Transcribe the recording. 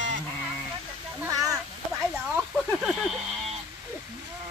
Mà ở bãi lộ.